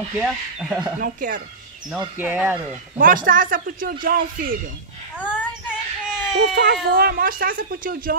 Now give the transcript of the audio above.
Não quer? Não quero. Não quero. Mostra essa pro tio John, filho. Por favor, mostra essa pro tio John.